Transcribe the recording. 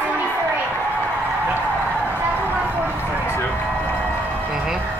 43. Yep. That's 143. 2. Mm-hmm.